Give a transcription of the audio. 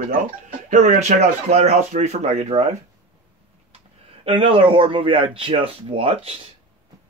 Though. Here we're going to check out Splatterhouse 3 for Mega Drive. And another horror movie I just watched.